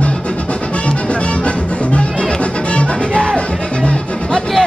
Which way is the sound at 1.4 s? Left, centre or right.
Left.